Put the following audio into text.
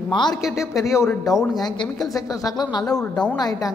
மார்க்கெட்டே பெரிய ஒரு டவுனுங்க. Chemical sector ஸ்டாக்லாம் நல்ல ஒரு டவுன் ஆகிட்டாங்க.